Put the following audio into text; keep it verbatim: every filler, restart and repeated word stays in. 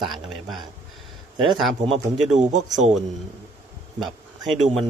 ต่างกันไปบ้าง แต่ถ้าถามผมว่าผมจะดูพวกโซน แบบให้ดูมัน